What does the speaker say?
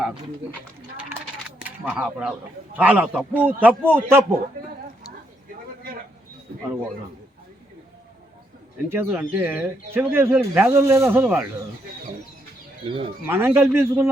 మహాప్రాబ్లం, చాలా తప్పు తప్పు తప్పు అనుకోవడం. ఎంచేతలు అంటే శివకేశవులకి భేదం లేదు అసలు. వాళ్ళు మనం కల్పించుకున్న.